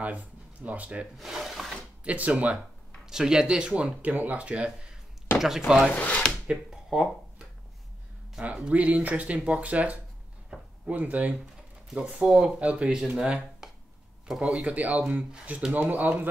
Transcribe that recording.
I've lost it. It's somewhere. So yeah, this one came out last year. Jurassic 5, Hip Hop. Really interesting box set. One thing. You got 4 LPs in there. Pop out, you got the album, just the normal album.